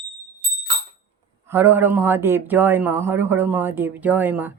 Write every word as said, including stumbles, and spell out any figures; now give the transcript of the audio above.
হর হর মহাদেব জয় মা, হর হর মহাদেব জয় মা।